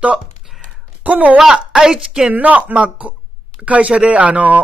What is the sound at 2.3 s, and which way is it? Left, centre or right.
Speech, right.